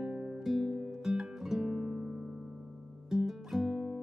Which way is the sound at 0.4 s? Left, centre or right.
Centre.